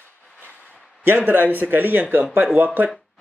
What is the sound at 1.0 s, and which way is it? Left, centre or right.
A man's voice, right.